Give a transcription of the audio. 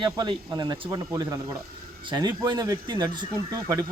చెప్పాలి మన నచ్చిపడిన పోలీసులు అందరూ కూడా. చనిపోయిన వ్యక్తి నడుచుకుంటూ.